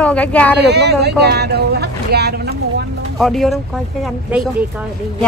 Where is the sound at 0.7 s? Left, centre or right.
Right.